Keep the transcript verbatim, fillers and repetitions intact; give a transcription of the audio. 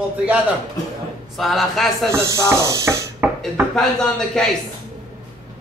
Altogether. So Halakha says as follows. It depends on the case.